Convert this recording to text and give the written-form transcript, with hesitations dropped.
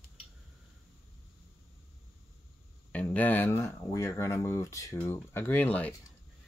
And then we are going to move to a green light.